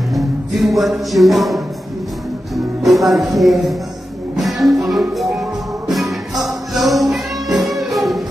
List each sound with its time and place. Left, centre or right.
0.1 s music: centre